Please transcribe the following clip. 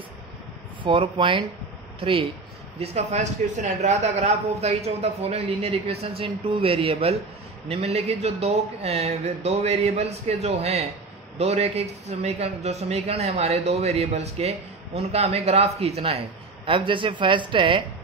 4.3, जिसका first question है draw the graph of the each of the following linear equations in two variable. निम्नलिखित जो दो variables के जो हैं, दो रेखिक समीकरण जो समीकरण है हमारे दो वेरिएबल्स के, उनका हमें ग्राफ खींचना है। अब जैसे फर्स्ट है।